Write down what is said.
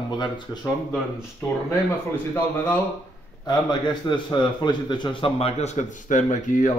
Moderns que som, doncs tornem a felicitar el Nadal amb aquestes felicitacions tan maques que estem aquí a